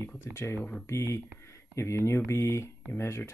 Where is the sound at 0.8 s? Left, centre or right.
Left.